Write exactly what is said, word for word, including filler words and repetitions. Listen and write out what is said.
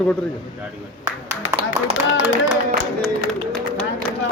కొట్టుర్రు ఇక.